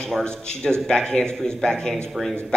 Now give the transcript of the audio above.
Artist. She does back handsprings, back handsprings,